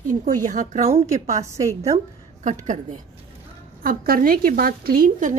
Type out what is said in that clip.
इनको यहाँ क्राउन के पास से एकदम कट कर दें। अब करने के बाद, क्लीन करने।